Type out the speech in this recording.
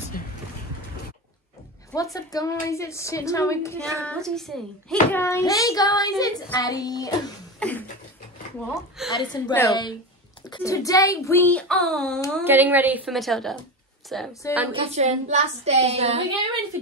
What's up, guys? It's Chit Chat with Kat. What do you say? Hey guys. Hey guys, it's Addie. What? Addison Rae. No. Today we are getting ready for Matilda. So and Catherine. Last day. We're getting ready for